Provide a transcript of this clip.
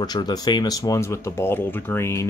Which are the famous ones with the bottled green.